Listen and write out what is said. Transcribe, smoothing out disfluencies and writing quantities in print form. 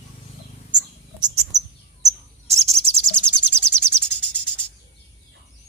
(no speech)